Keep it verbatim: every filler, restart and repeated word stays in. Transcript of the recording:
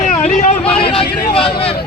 அழியாமல்.